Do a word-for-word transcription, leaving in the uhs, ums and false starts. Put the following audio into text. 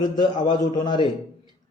विरुद्ध आवाज उठवणारे.